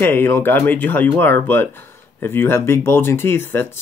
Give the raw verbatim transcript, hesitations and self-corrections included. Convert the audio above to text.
You know, God made you how you are, but if you have big bulging teeth, that's